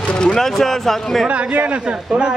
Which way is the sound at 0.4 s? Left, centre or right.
Centre.